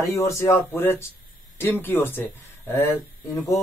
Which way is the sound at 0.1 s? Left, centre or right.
Left.